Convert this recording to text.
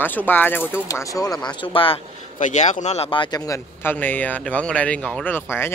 Mã số 3 nha cô chú, mã số là mã số 3 và giá của nó là 300.000. Thân này vẫn ở đây đi ngọn rất là khỏe nha.